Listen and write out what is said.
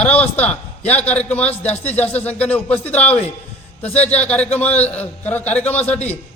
12 वाजता या कार्यक्रमास जास्तीत जास्त संख्येने उपस्थित राहावे. तसेच या कार्यक्रमासाठी.